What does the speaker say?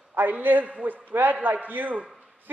I live with bread like you.